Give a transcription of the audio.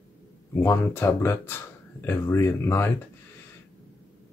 One tablet every night.